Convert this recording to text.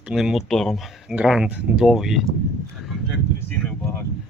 Мотором. Гранд довгий. Комплект резини в багажнику.